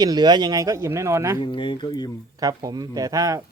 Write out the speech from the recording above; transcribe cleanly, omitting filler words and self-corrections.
กินเหลือยังไงก็อิ่มแน่นอนนะ ยังไงก็อิ่ม ครับผมแต่ถ้า